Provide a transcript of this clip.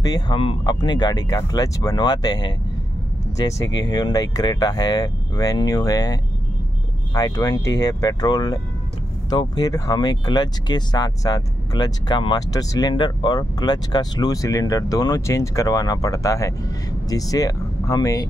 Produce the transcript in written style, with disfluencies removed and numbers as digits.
भी हम अपनी गाड़ी का क्लच बनवाते हैं, जैसे कि Hyundai Creta है, वेन्यू है, i20 है, पेट्रोल, तो फिर हमें क्लच के साथ साथ क्लच का मास्टर सिलेंडर और क्लच का स्लू सिलेंडर दोनों चेंज करवाना पड़ता है, जिससे हमें।